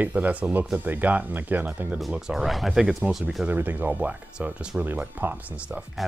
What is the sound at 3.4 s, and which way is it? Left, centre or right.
Speech, right.